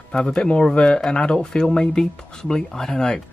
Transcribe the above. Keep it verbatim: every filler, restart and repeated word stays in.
Have a bit more of a, an adult feel maybe, possibly, I don't know.